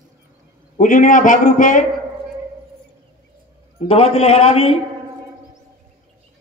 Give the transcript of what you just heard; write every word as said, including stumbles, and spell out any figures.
ઉજવણીના ભાગરૂપે ધ્વજ લહેરાવી.